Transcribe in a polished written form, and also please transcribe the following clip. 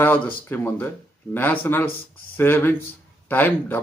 ஆறாவது ஸ்கீம் வந்து national savings time.